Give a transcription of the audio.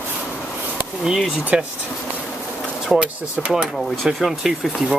You usually test twice the supply voltage, so if you're on 250 volt,